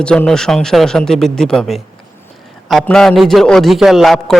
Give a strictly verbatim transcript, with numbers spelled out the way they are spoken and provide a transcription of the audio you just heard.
জন্য সংসার অশান্তি বৃদ্ধি পাবে। আপনারা নিজের অধিকার লাভ।